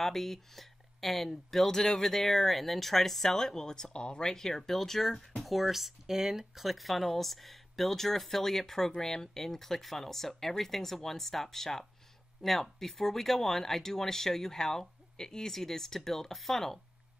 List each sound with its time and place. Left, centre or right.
0.0 s speech: centre
1.7 s speech: centre
4.3 s speech: centre
5.4 s speech: centre